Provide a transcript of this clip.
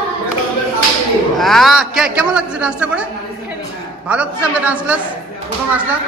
কেমন লাগছে ডান্সটা করে? ভালো লাগছে আমাদের ডান্স ক্লাস প্রথম আসলাম।